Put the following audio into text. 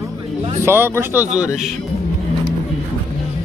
Só gostosuras.